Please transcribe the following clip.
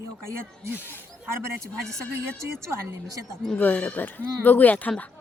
हो का, येत जीत हरभऱ्याची भाजी सगळी येचू येचू आणली मी शेतात. बरं बरं, बघूया, थांबा.